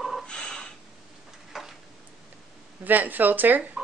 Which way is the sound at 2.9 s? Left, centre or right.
Right.